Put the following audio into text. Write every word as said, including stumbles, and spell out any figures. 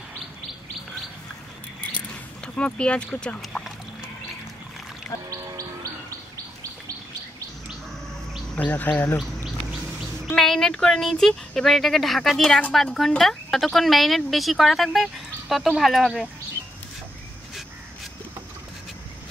ঠাকুমা পেঁয়াজ কুচাও। ভাজা খাই আলু। ম্যারিনেট করে নিয়েছি, এবার এটাকে ঢাকা দিয়ে রাখবো আধ ঘন্টা। যতক্ষণ ম্যারিনেট বেশি করা থাকবে তত ভালো হবে।